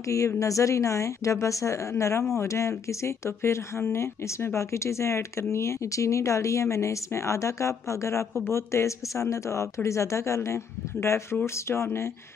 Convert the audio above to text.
कि ये नज़र ही ना आए। जब बस नरम हो जाए हल्की सी तो फिर हमने इसमें बाकी चीज़ें ऐड करनी है। चीनी डाली है मैंने इसमें आधा कप, अगर आपको बहुत तेज़ पसंद है तो आप थोड़ी ज़्यादा कर लें। ड्राई फ्रूट्स जो हमने